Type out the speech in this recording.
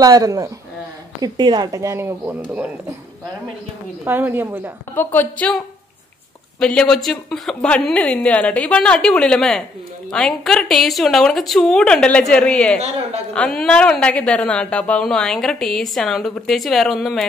ആയിരുന്നു കിട്ടിയതാട്ടെ ഞാനിങ്ങ് പോകുന്നത് കൊണ്ട്. പഴം മേടിക്കാൻ പോയില്ല. അപ്പൊ കൊച്ചും വലിയ കൊച്ചും ബണ്ണ് തിന്നുകയാണ് കേട്ടോ. ഈ ബണ്ണ് അടിപൊളിയല്ലേ? ഭയങ്കര ടേസ്റ്റ് ഉണ്ടാവും. ഉണക്ക് ചൂടുണ്ടല്ലേ ചെറിയ, അന്നേരം ഉണ്ടാക്കി തരുന്ന കേട്ടോ. അപ്പൊ അതുകൊണ്ട് ഭയങ്കര ടേസ്റ്റ് ആണ്. അതുകൊണ്ട് പ്രത്യേകിച്ച് വേറെ ഒന്നും വേണ്ട.